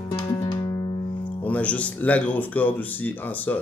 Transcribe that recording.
On ajuste la grosse corde aussi en sol.